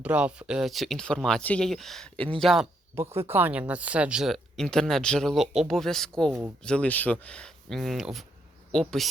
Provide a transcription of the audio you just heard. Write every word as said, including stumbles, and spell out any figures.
Брав е, цю інформацію. Я, я покликання на це інтернет-джерело обов'язково залишу в описі.